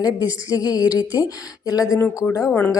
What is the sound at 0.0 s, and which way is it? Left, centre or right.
Speech, left.